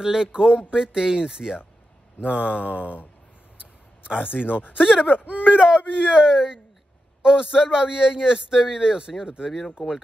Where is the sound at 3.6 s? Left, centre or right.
Right.